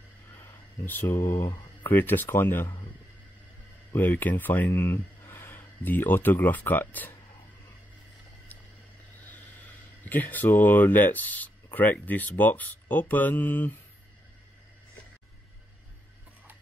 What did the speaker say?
And so Creator's Corner, where we can find the autograph card. Okay, so let's crack this box open.